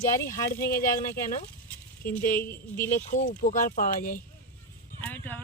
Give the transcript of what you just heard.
যারই হাড় ভেঙে যাক না কেন, কিন্তু এই দিলে খুব উপকার পাওয়া যায়। আমি।